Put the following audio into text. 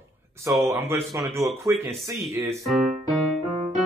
So I'm just going to do it quick, and C is.